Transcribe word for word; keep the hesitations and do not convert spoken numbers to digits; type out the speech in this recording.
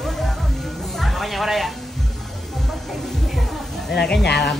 Nhà qua đây à? Đây là cái nhà làm.